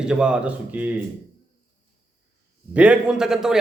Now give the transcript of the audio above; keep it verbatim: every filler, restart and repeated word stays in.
ನಿಜವಾದ ಸುಖಿ. ಬೇಕು ಅಂತಕ್ಕಂಥವ್ನು.